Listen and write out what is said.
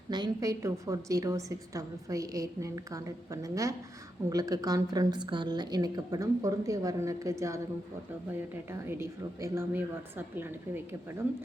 9524065589 contact பண்ணுங்கள். உங்களுக்கு conference காலில் இணைக்கப்படும். பொருந்திய வரனுக்கு ஜாதகம், photo, biodata, ID proof எல்லாமே வாட்ஸ்அப்பில் அனுப்பி வைக்கப்படும்.